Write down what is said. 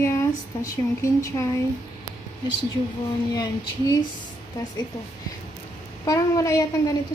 Sibuyas, tas yung kinchay, tas jubon, yan, cheese, tas ito. Parang wala yatang ganito.